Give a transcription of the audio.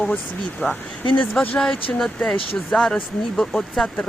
Світла. І незважаючи на те, що зараз ніби оця